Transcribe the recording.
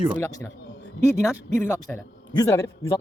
Euro. 0,60 dinar. 1 dinar 1,60 TL. 100 lira verip 160